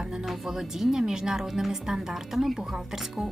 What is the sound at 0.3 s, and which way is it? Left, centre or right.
Speech, centre.